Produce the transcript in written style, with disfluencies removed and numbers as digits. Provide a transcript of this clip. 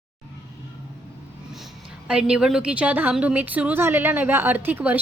ऐन निवडणुकीच्या धामधुमीत सुरू झालेल्या नव्या आर्थिक वर्षात.